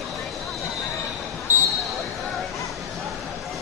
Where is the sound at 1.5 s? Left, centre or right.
Right.